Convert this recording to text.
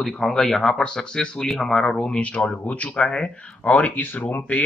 दिखाऊंगा। यहाँ पर सक्सेसफुली हमारा रोम इंस्टॉल हो चुका है और इस रोम पे।